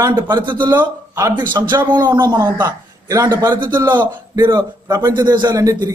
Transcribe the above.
ఇలాంటి పరిస్థితుల్లో ఆర్థిక సంక్షోభంలో ఉన్నాం మనమంతా. ఇలాంటి పరిస్థితుల్లో మీరు ప్రపంచ దేశాలన్నీ తిరిగి.